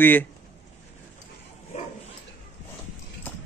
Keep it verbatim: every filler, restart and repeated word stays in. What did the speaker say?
गई है।